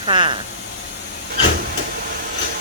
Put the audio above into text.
ค่ะ